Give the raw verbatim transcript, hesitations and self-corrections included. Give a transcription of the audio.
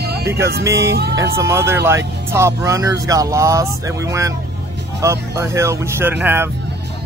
Because me and some other like top runners got lost and we went up a hill we shouldn't have.